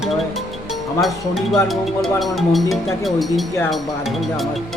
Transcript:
তবে আমার শনিবার মঙ্গলবার আমার মন্দির থাকে, ওই দিনকে বাদ হলে আমার।